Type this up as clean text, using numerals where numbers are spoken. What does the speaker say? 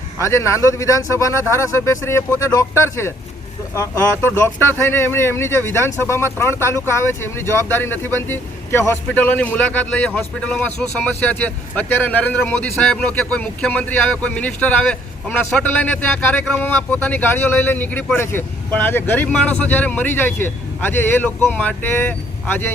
આજે નાંદોદ વિધાનસભાના ધારાસભ્યશ્રી એ પોતે ડૉક્ટર છે, તો ડૉક્ટર થઈને એમની જે વિધાનસભામાં ત્રણ તાલુકા આવે છે, એમની જવાબદારી નથી બનતી કે હોસ્પિટલોની મુલાકાત લઈએ, હોસ્પિટલોમાં શું સમસ્યા છે? અત્યારે નરેન્દ્ર મોદી સાહેબનો કે કોઈ મુખ્યમંત્રી આવે, કોઈ મિનિસ્ટર આવે, હમણાં સટ લઈને ત્યાં કાર્યક્રમોમાં પોતાની ગાડીઓ લઈ લઈને નીકળી પડે છે. પણ આજે ગરીબ માણસો જ્યારે મરી જાય છે, આજે એ લોકો માટે આજે.